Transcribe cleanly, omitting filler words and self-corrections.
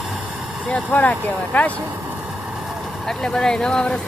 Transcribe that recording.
તે થોડા કહેવાય કાશ. એટલે બધા નવા વર્ષ.